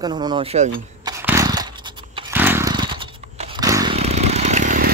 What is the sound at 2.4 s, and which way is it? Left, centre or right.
Chainsaw, centre.